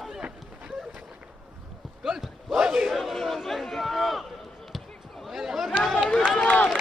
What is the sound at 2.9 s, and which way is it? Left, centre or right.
Crowd, centre.